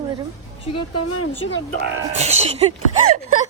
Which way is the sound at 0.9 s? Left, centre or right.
Left.